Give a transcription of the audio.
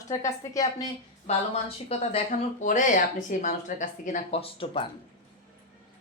কাছ থেকে আপনি ভালো মানসিকতা দেখানোর পরে আপনি সেই মানুষটার কাছ থেকে না কষ্ট পান।